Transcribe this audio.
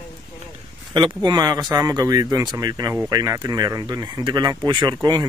Alam ko po mga kasama, gawi doon sa may pinahukay natin, meron doon eh. Hindi ko lang po sure kung